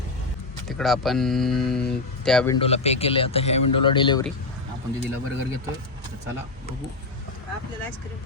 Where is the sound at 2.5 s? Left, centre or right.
Centre.